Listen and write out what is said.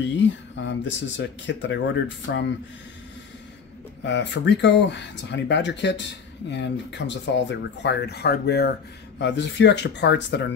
This is a kit that I ordered from Fabreeko. It's a Honey Badger kit and comes with all the required hardware. There's a few extra parts that are